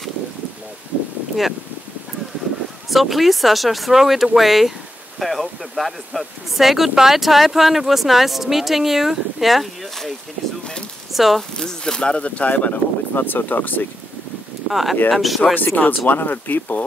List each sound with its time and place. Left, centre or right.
2.9 s speech: centre
11.1 s speech: centre
11.5 s speech: centre; by 12.8 s left
13.1 s speech: left
14.7 s speech: centre
15.5 s speech: left